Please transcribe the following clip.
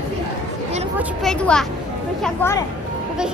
Eu não vou te perdoar, porque agora o